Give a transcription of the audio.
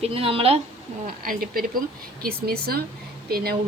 പിന്നെ നമ്മൾ അണ്ടിപ്പരിപ്പും കിസ്മിസും പിന്നെ.